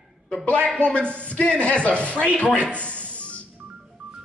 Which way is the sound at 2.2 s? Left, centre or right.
Left.